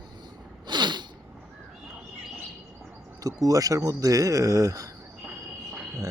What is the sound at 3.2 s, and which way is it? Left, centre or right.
Speech, right.